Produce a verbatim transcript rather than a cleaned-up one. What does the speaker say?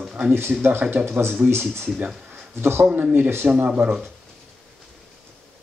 Они всегда хотят возвысить себя. В духовном мире все наоборот.